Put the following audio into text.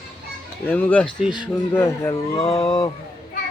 লেবু গাছটি সুন্দর আছে। আল্লাহ।